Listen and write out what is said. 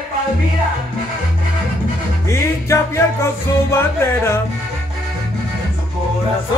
Palmira. Hincha fiel con su bandera. Su corazón.